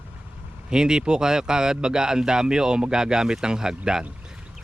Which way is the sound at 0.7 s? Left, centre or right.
Right.